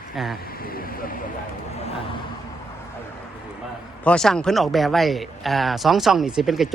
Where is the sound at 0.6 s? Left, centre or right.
Left.